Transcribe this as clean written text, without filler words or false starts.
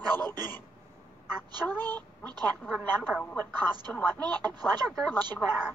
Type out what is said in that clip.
Halloween. Actually, we can't remember what costume what me and Fluttergirl should wear.